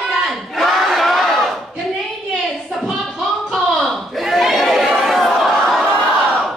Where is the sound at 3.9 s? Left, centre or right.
Centre.